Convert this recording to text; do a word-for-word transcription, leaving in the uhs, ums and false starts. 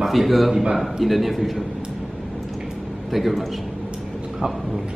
Figure in the near future. Thank you very much. ครับ